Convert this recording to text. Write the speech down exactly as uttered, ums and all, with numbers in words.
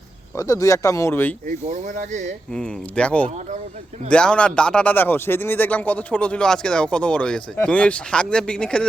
ওই তো দুই একটা মরবেই। এই গরমের আগে। হুম, দেখো দেখো না ডাটাটা দেখো, সেদিনই দেখলাম কত ছোট ছিল, আজকে দেখো কত বড় হয়ে গেছে। তুমি শাক দিয়ে পিকনিক খেতে।